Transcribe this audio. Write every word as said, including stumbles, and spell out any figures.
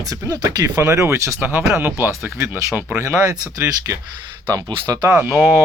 Ну, такий фонарьовий, честно говоря, ну, пластик, видно, що він прогинається трішки, там пустота, но.